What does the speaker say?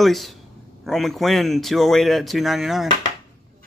Phillies. Roman Quinn, 208 at 299.